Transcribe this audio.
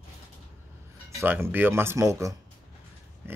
So I can build my smoker.